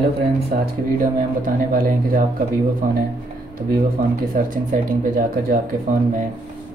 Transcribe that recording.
Hello friends, आज के video में हम बताने वाले हैं कि जो आपका वीवो फ़ोन है तो वीवो फ़ोन की सर्चिंग सेटिंग पे जाकर जो आपके फ़ोन में।